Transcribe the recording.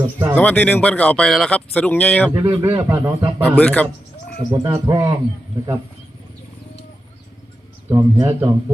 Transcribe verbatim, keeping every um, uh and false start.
รางวัลที่หนึ่งเพิ่นก็เอาไปแล้วล่ะครับ สะดุ้งใหญ่ครับ จะเริ่มเรื่องบ้านหนองทับ ปลาบึกครับ ตำบลหน้าทองนะครับ จองแหจอง